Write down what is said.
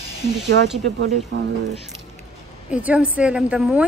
Нельзя тебе болеть, малыш. Идем с Элем домой.